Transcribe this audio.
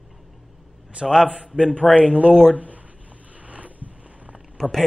So I've been praying, Lord, prepare.